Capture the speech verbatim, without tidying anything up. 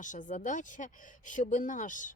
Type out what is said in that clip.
Наша задача, щоб наш